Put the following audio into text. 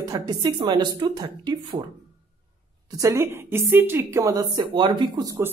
36 minus 2 34। तो चलिए इसी ट्रिक के मदद से और भी कुछ।